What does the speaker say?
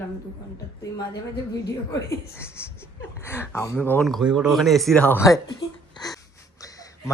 2 ঘন্টা তুই মাঝে মাঝে ভিডিও করিস। আমি কখন ঘুমিয়ে পড়বো ওখানে এসির হাওয়ায়।